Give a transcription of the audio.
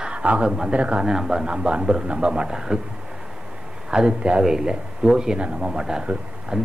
ஆக மந்திரக்காரனை நம்ம அன்பர்கள் நம்ப மாட்டார்கள், அது தேவையில்லை. ஜோசியனை நம்ப மாட்டார்கள். அந்த